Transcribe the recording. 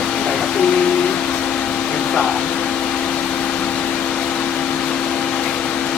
ไหนครับปี 13